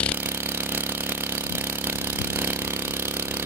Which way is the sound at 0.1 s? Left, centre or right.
Right.